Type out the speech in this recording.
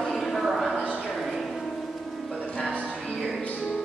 Her on this journey for the past 2 years.